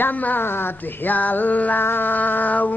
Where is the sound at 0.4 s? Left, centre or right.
Left.